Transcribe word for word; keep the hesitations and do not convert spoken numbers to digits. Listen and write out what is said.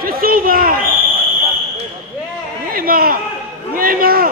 Przesuwa! Nie ma! Nie ma!